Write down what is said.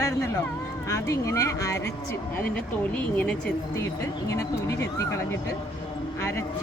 ആയിരുന്നല്ലോ, അതിങ്ങനെ അരച്ച് അതിന്റെ തൊലി ഇങ്ങനെ ചെത്തിയിട്ട്, ഇങ്ങനെ തൊലി ചെത്തി കളഞ്ഞിട്ട് അരച്ച്.